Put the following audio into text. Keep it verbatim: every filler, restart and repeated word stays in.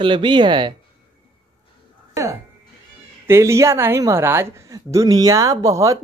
मतलबी है। तेलिया नहीं महाराज, दुनिया बहुत।